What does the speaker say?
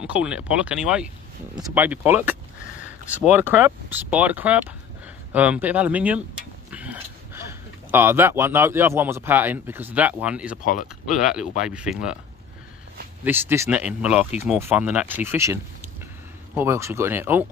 I'm calling it a pollock anyway. It's a baby pollock. Spider crab, spider crab. Bit of aluminium. Ah, that one, no, the other one was a pouting because that one is a pollock. Look at that little baby thing, look. This netting malarkey is more fun than actually fishing. What else we got in here? Oh,